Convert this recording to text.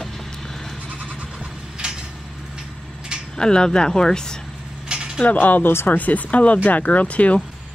I love that horse. I love all those horses. I love that girl too.